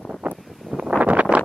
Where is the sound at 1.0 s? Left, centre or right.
Right.